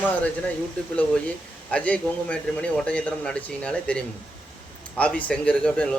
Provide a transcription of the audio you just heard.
இருந்துச்சுன்னா யூடியூப்பில் போய் அஜய் கொங்கு மேட்ரிமணி ஒட்டன்சத்திரம் நடிச்சிங்கனாலே தெரியும் ஆஃபீஸ் எங்கே இருக்குது அப்படின்னு.